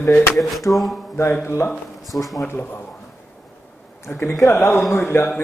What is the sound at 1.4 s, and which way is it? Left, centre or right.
A man's voice, left.